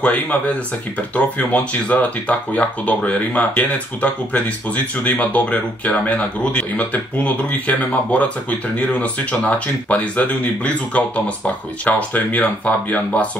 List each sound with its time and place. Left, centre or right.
0.0 s speech: centre